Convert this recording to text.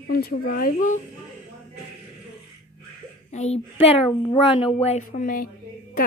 On survival? Now you better run away from me.